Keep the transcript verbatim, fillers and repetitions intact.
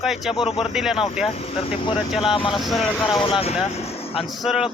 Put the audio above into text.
कायच्या बरोबर दिल्या नव्हत्या, तर ते परत त्याला आम्हाला सरळ करावं लागलं आणि सरळ.